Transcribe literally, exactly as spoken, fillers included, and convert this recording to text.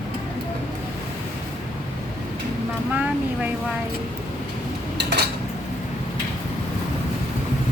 มีมาม่ามีไวไว